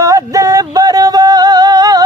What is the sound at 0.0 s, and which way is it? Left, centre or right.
Music, right.